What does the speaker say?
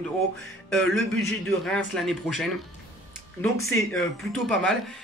d'euros le budget de Reims l'année prochaine. Donc c'est plutôt pas mal.